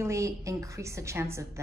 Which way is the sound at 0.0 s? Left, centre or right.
Centre.